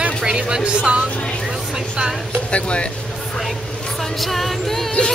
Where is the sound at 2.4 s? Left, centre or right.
Left.